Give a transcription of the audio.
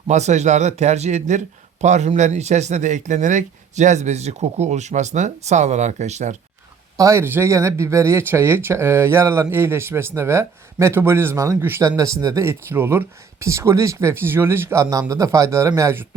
Masajlarda tercih edilir. Parfümlerin içerisine de eklenerek cezbedici koku oluşmasını sağlar arkadaşlar. Ayrıca yine biberiye çayı yaraların iyileşmesinde ve metabolizmanın güçlenmesinde de etkili olur. Psikolojik ve fizyolojik anlamda da faydaları mevcuttur.